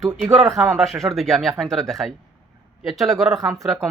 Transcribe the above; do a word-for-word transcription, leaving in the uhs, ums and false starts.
তো ইগরের খাম আমরা শেষের দিকে আমি আপনার দেখাই। একচুয়ালি ঘরের খাম পুরা।